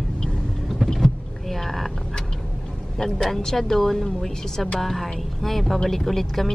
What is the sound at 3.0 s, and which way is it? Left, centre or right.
A woman's voice, centre.